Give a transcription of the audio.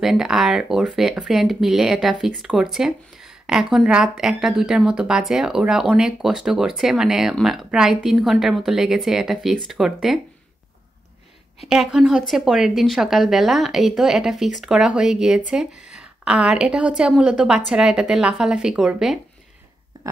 আর ওর friend মিলে এটা fixed করছে। এখন রাত 1টা 2টার মতো বাজে। ওরা অনেক কষ্ট করছে, মানে প্রায় 3 ঘন্টার মতো লেগেছে এটা ফিক্সড করতে। এখন হচ্ছে পরের দিন সকালবেলা, এই তো এটা ফিক্সড করা হয়ে গিয়েছে। আর এটা হচ্ছে মূলত বাচ্চারা এটাতে লাফালাফি করবে।